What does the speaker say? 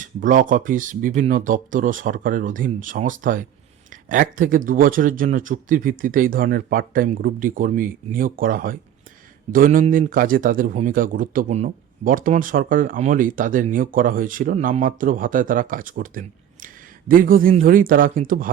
Block office, বিভিন্ন দপ্তর ও সরকারের অধীন সংস্থায় 1 থেকে 2 বছরের জন্য চুক্তির ভিত্তিতে এই ধরনের part time group D কর্মী নিয়োগ করা হয়। দৈনন্দিন কাজে তাদের ভূমিকা গুরুত্বপূর্ণ। বর্তমান সরকারের আমলেই তাদের নিয়োগ করা হয়েছিল। নামমাত্র ভাতায় তারা কাজ করতেন। দীর্ঘদিন ধরেই তারা কিন্তু।